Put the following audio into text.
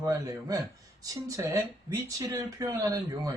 할 내용은 신체의 위치를 표현하는 용어입니다.